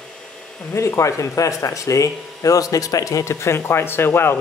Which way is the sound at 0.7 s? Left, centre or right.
Left.